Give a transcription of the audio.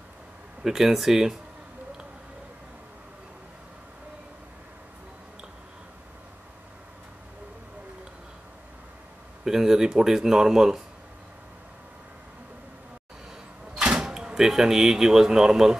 We can see the report is normal. Patient EEG was normal.